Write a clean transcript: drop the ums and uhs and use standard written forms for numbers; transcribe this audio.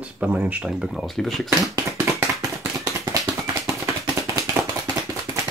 Bei meinen Steinböcken aus, liebe Schicksal.